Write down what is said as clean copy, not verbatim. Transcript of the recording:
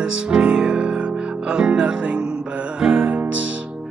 Fear of nothing but.